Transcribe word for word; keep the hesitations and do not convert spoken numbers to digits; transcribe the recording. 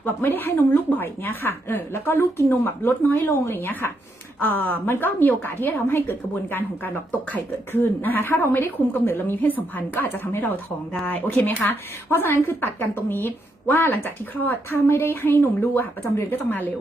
แบบไม่ได้ให้นมลูกบ่อยเงี้ยค่ะเออแล้วก็ลูกกินนมแบบลดน้อยลงอะไรเงี้ยค่ะเอ่อมันก็มีโอกาสที่จะทำให้เกิดกระบวนการของการแบบตกไข่เกิดขึ้นนะคะ ถ้าเราไม่ได้คุมกำเนิดเรามีเพศสัมพันธ์ก็อาจจะทำให้เราท้องได้โอเคไหมคะ เพราะฉะนั้นคือตัดกันตรงนี้ว่าหลังจากที่คลอดถ้าไม่ได้ให้นมลูกอะค่ะประจำเดือนก็จะมาเร็ว